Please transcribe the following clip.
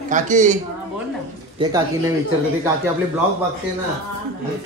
काकी, ते काकीने विचारलं, ते काकी आपले ब्लॉग बघते ना.